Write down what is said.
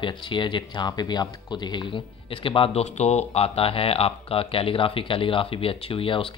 अच्छी है जहाँ पे भी आपको दिखेगी। इसके बाद दोस्तों आता है आपका कैलीग्राफी। कैलीग्राफी भी अच्छी हुई है। उसके।